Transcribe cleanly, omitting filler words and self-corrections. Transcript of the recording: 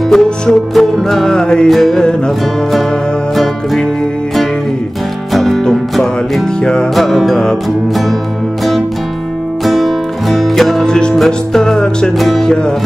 Πόσο πονάει ένα δάκρυ αυτόν που αλήθεια αγαπούν. Κι αν ζεις μες στα ξενύχια.